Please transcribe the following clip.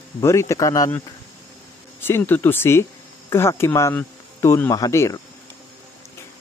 Beri tekanan institusi kehakiman Tun Mahathir.